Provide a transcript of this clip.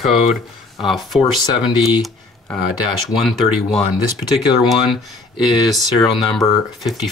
Code 470-131. This particular one is serial number